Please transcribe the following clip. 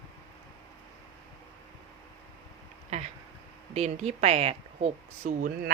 อ่ะ เด่นที่8 6 0